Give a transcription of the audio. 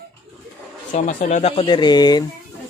So, masulod ako diri.